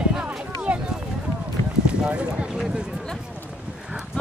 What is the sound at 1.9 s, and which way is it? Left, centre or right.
Clip-clop, centre.